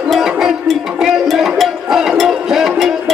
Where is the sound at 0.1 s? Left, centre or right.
Centre.